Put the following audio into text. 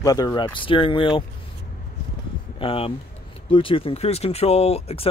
Leather wrapped steering wheel, Bluetooth and cruise control.